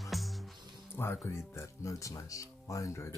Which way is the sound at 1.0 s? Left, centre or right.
Left.